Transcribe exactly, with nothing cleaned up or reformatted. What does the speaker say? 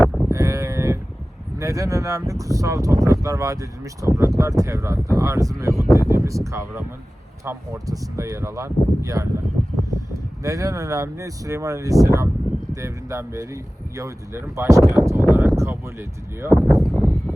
Ee, neden önemli? Kutsal topraklar, vaat edilmiş topraklar Tevrat'ta. Arz-ı Mevud dediğimiz kavramın tam ortasında yer alan yerler. Neden önemli? Süleyman Aleyhisselam devrinden beri Yahudilerin başkenti olarak kabul ediliyor.